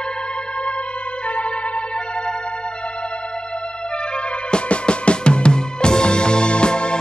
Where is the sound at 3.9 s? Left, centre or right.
Left.